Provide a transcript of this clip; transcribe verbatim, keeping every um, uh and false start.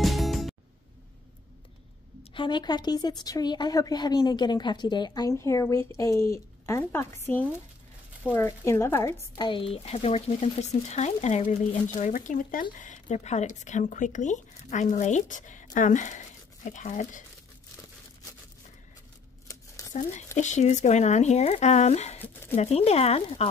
Hi my crafties, it's Tree. I hope you're having a good and crafty day. I'm here with a unboxing for Inlovearts. I have been working with them for some time and I really enjoy working with them. Their products come quickly. I'm late. Um, I've had some issues going on here. Um, nothing bad.